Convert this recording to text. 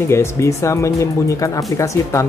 Guys, bisa menyembunyikan aplikasi tanpa